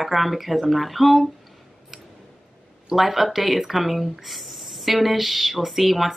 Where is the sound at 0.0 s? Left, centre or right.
Centre.